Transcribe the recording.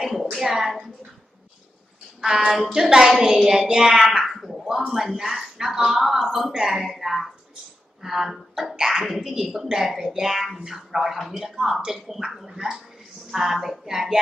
Cái mũi trước đây thì da mặt của mình á, nó có vấn đề là tất cả những cái gì vấn đề về da mình học rồi hầu như nó có ở trên khuôn mặt của mình hết. Bị da.